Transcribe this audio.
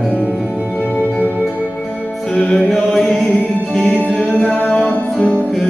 強い絆を作。